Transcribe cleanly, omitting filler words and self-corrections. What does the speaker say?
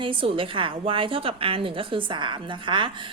ในสูตรเลยค่ะ y เท่ากับ r 1ก็คือ 3 นะคะ